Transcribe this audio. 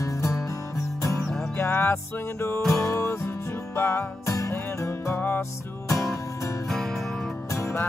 I've got swinging doors, a jukebox, and a bar stool.